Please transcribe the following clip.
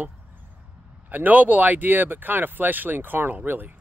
A noble idea, but kind of fleshly and carnal, really.